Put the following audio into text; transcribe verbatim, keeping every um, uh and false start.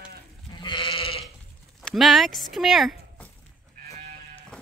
Max, come here.